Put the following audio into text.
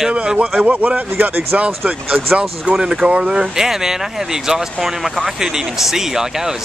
What happened? You got the exhaust is going in the car there? Yeah, man, I had the exhaust pouring in my car. I couldn't even see. Like, I was